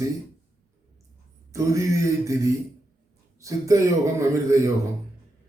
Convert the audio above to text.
துதியை திதி, சித்த யோகம், அமிர்த யோகம்.